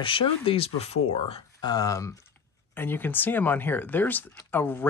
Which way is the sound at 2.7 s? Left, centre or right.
Left.